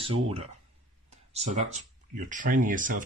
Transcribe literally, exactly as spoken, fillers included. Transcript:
Disorder. So that's, you're training yourself.